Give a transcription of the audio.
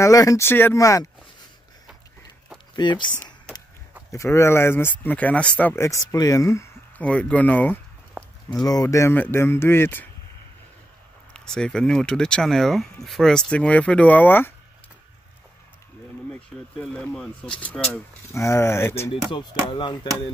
I learn trade, man. Peeps, if you realize I kind of stop explain how it go now. Allow them, let them do it. So if you're new to the channel, the first thing we have to do, our Yeah, I make sure I tell them, man, subscribe. Alright. Then they subscribe a long time.